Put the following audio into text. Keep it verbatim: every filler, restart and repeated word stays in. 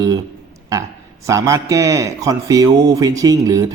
อ่ะสามารถแก้ Confuse Flinching หรือ